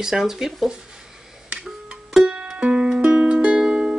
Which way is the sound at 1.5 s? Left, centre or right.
Centre.